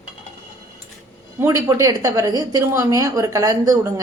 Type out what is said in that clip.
மூடி போட்டு எடுத்த பிறகு திரும்பவுமே ஒரு கலந்து விடுங்க.